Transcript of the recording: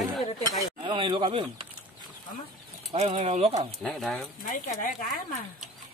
Ayo ngai lo kabin. Ayo ngai lo kang. Naik dah. Naik ka, naik ka ma.